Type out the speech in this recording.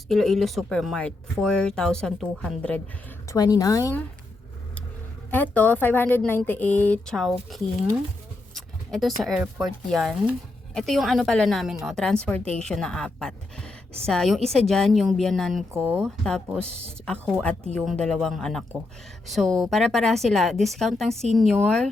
Iloilo Supermart, 4,229. Eto, 598 Chowking. Ito sa airport yan. Ito yung ano pala namin, no, transportation na apat. Yung isa dyan, yung biyanan ko, tapos ako at yung dalawang anak ko. So, para-para sila, discount ng senior.